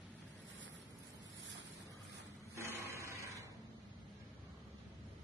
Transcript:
(no speech)